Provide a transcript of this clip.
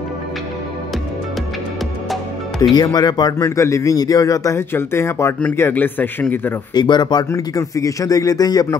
तो ये हमारे अपार्टमेंट का लिविंग एरिया हो जाता है। चलते हैं अपार्टमेंट के अगले सेक्शन की तरफ। एक बार अपार्टमेंट की कॉन्फ़िगरेशन देख लेते हैं। ये अपना